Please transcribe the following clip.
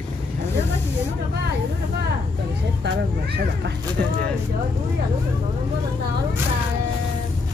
Sẽ ta ra mà sẽ đặt.